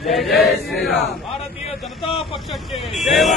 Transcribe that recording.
ಭಾರತೀಯ ಜನತಾ ಪಕ್ಷಕ್ಕೆ.